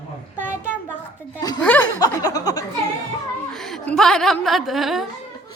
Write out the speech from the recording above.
Bayram vaxtıdır. Bayramdadır.